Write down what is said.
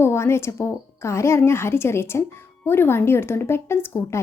പോവാന്ന് വെച്ചപ്പോൾ കാര്യം അറിഞ്ഞ ഹരി ചെറിയച്ഛൻ ഒരു വണ്ടി എടുത്തുകൊണ്ട് പെട്ടെന്ന് സ്കൂട്ടായി.